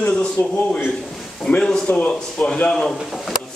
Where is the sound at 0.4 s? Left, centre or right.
Left.